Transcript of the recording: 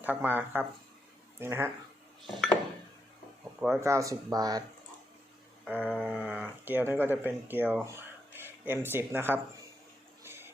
ทักมาครับ นี่นะฮะ690 บาท เกลียวนี่ก็จะเป็นเกลียว M10 นะครับ